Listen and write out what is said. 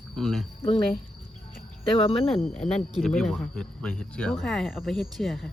นี่ เบิ่งแหน่ แต่ว่ามันอันนั้นกินเบิดแล้วค่ะ เฮ็ดไว้เฮ็ดเชื้อ โอ้ค่ะ เอาไปเฮ็ดเชื้อค่ะ